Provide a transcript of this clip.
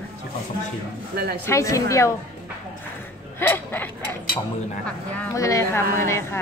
ที่ของสองชิ้น หลายๆ ให้ชิ้นเดียว ของมือนะ มือเลยค่ะ มือเลยค่ะ